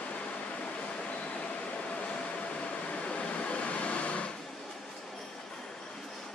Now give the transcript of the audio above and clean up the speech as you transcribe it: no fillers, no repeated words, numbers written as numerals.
(no speech)